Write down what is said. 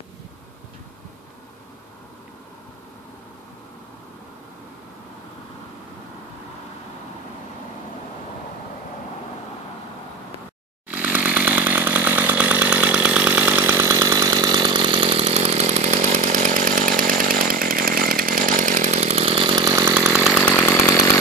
(no speech)